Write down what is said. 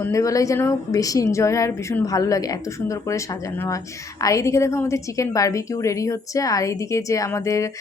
সন্ধেবেলায় যেন বেশি এনজয় হয় আর ভীষণ ভালো লাগে, এত সুন্দর করে সাজানো হয়। আর এইদিকে দেখো আমাদের chicken barbecue ready হচ্ছে। আর এইদিকে যে আমাদের।